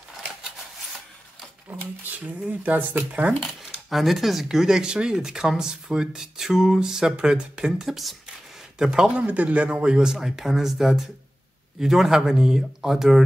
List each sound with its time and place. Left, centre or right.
0.4 s a sound: centre
1.7 s speech: right
3.1 s speech: right
3.9 s speech: centre
7.9 s speech: centre
8.7 s a man's voice: centre
9.1 s speech: right; by 13.2 s centre